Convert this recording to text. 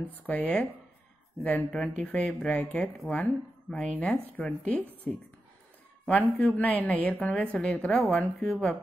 Square, then 25 bracket 1 minus 26. 1 க்யூப்னா என்ன? ஏற்கனவே சொல்லியிருக்கிறோம். 1 க்யூப்.